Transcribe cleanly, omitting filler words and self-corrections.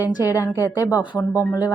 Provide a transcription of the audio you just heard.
చేయడానికి అయితే బఫూన్ బొమ్మలు.